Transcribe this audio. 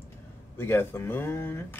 We got the moon.